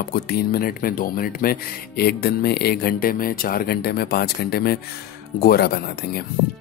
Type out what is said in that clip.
आपको 3 मिनट में, 2 मिनट में, एक दिन में, 1 घंटे में, 4 घंटे में, 5 घंटे में गोरा बना देंगे।